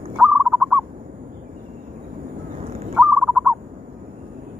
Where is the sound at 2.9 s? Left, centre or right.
Centre.